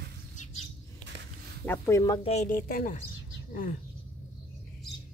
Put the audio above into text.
Napoy magay dito na. Ah.